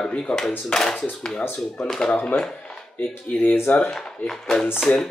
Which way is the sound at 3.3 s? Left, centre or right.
Left.